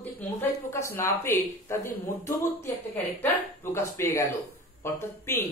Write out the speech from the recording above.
কোনোটাই প্রকাশ না পেয়ে তাদের মধ্যবর্তী একটা ক্যারেক্টার প্রকাশ পেয়ে গেল, অর্থাৎ পিঙ্ক।